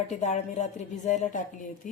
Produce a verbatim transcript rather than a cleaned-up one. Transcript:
वाटी डाळ मी रात्री भिजायला टाकली होती.